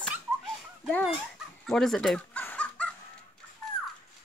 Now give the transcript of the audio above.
No. What does it do?